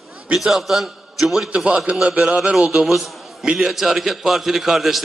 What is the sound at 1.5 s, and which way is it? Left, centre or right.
A man's voice, centre.